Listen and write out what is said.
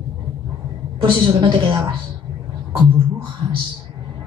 Pues eso, que no te quedabas. Con burbujas.